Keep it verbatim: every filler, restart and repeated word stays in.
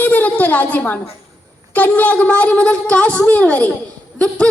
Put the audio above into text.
മതേതരത്വ രാജ്യമാണ്. കന്യാകുമാരി മുതൽ കാശ്മീർ വരെ വ്യത്യസ്ത.